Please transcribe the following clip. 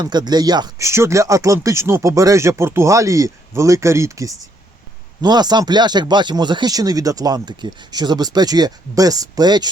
Для яхт, що для Атлантичного побережжя Португалії велика рідкість. Ну а сам пляж, як бачимо, захищений від Атлантики, що забезпечує безпечну.